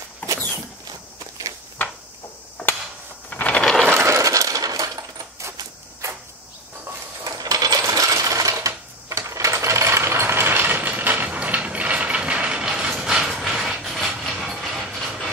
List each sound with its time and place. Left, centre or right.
0.2 s a sound: left
3.3 s a sound: left
3.8 s coin: right
4.1 s coin: right
7.2 s coin: right
7.9 s coin: right; by 13.7 s centre
13.8 s wood: centre